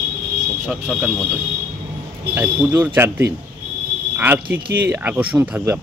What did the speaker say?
সরকার মহোদয়। আর পুজোর 4 দিন আর কি কি আকর্ষণ থাকবে?